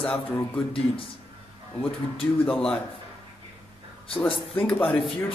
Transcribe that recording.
After our good deeds and what we do with our life. So let's think about the future.